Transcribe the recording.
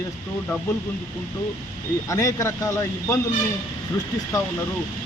చేస్తూ డబ్బులు గుంజుకుంటూ ఈ అనేక రకాల ఇబ్బందుల్ని సృష్టిస్తూ ఉన్నారు.